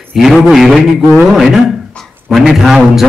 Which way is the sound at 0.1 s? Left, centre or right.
Centre.